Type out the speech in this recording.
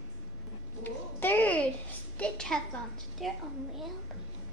Third, Stitch headphones. They're only.